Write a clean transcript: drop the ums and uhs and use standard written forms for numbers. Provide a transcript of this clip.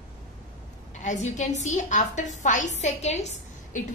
As you can see, after 5 seconds, it